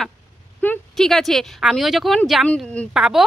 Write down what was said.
ঠিক আছে, আমিও যখন জাম পাবো।